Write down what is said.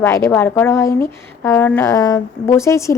বাইরে বার করা হয়নি, কারণ বসেই ছিল।